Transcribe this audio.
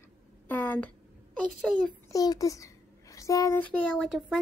And make sure you share this video with your friends.